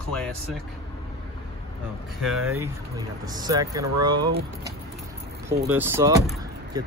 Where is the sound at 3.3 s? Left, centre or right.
Centre.